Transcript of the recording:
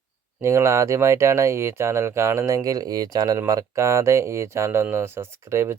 നിങ്ങൾ ആദ്യമായിട്ടാണ് ഈ ചാനൽ കാണുന്നതെങ്കിൽ ഈ ചാനൽ മറക്കാതെ ഈ ചാനലൊന്ന് സബ്സ്ക്രൈബ്.